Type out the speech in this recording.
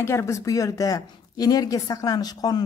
Agar biz bu yerda energiya saqlanish qonuni.